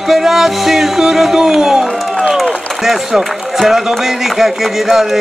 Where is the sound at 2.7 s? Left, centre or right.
Centre.